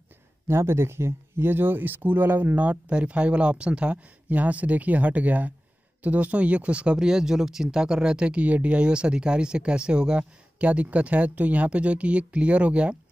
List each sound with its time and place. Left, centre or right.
0.5 s speech: right